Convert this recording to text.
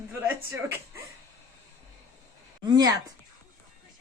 Дурачок. Нет.